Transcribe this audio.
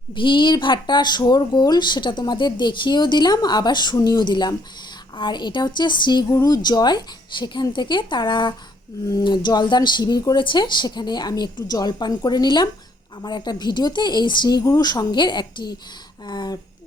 ভিড় ভাট্টা শোরগোল সেটা তোমাদের দেখিয়েও দিলাম, আবার শুনিয়েও দিলাম। আর এটা হচ্ছে শ্রীগুরু জয়, সেখান থেকে তারা জলদান শিবির করেছে, সেখানে আমি একটু জল পান করে নিলাম। আমার একটা ভিডিওতে এই শ্রীগুরু সংঘের একটি।